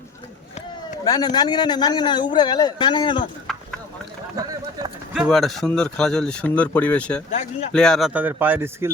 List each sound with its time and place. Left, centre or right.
1.0 s speech: centre
3.4 s clip-clop: centre
5.1 s speech: centre